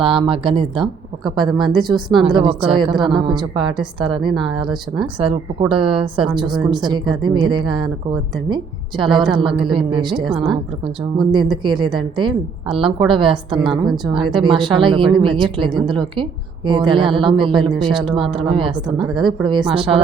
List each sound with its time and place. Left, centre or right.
0.0 s a woman's voice: centre
9.5 s a woman's voice: centre
9.7 s speech: centre
10.2 s a woman's voice: centre
11.2 s a woman's voice: centre